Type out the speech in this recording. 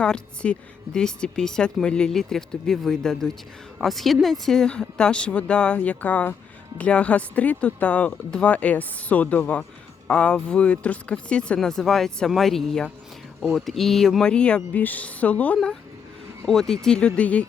Картці 250 мл тобі видадуть. А в Східниці та ж вода, яка для гастриту, та 2С содова. А в Трускавці це називається Марія. От, і Марія більш солона. От, і ті люди,